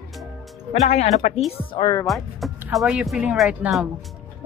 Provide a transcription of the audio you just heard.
Wala kayong ano, patis or what? How are you feeling right now?